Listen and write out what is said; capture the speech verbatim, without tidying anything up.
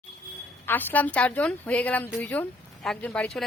আসলাম চারজন, হয়ে গেলাম দুইজন, একজন বাড়ি চলে।